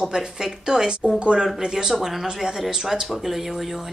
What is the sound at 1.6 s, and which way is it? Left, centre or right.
Speech, centre.